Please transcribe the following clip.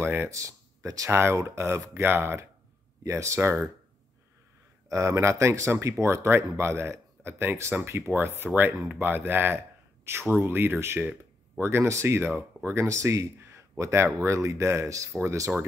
Lance, the child of God. Yes, sir. And I think some people are threatened by that. I think some people are threatened by that true leadership. We're going to see, though. We're going to see what that really does for this organization.